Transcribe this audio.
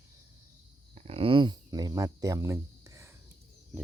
ได้มาแต้มหนึ่ง